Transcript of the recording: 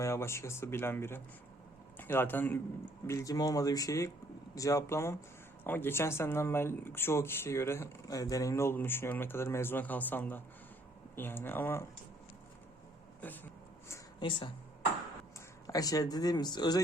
Veya başkası bilen biri. Zaten bilgim olmadığı bir şeyi cevaplamam. Ama geçen seneden ben çoğu kişiye göre deneyimli olduğunu düşünüyorum. Ne kadar mezuna kalsam da. Yani ama neyse. Her şey dediğimiz özel.